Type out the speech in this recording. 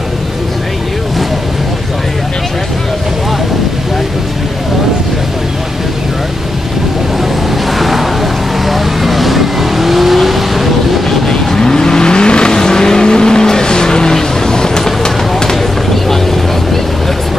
Hey, you.